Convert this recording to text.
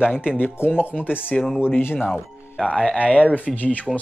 Dá a entender como aconteceram no original. A Aerith diz, quando